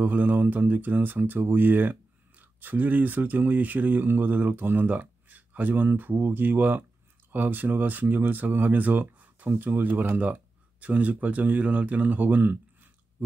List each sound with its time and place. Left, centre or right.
0.0 s speech: right